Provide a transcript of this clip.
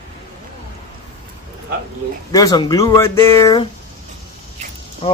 Hot glue. There's some glue right there.